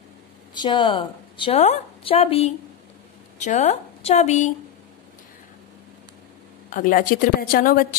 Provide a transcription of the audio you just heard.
च, च चाबी, च चाबी। अगला चित्र पहचानो बच्चों।